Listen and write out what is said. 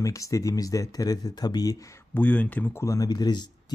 İstediğimizde TRT Tabii'yi bu yöntemi kullanabiliriz.